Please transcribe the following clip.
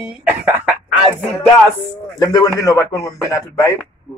Adidas! Lè m te konn vin la, ou pa t konn wè m vin a tout bagay.